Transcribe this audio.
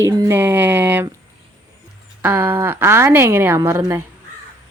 പിന്നെ ആന എങ്ങനെയാ അമറുന്നേ?